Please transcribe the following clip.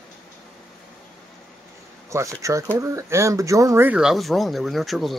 Classic tricorder and Bajoran Raider. I was wrong. There were no tribbles